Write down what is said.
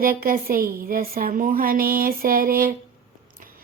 செய்த சமூகநேசரே.